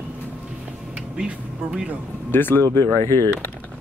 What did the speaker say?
Beef burrito. This little bit right here.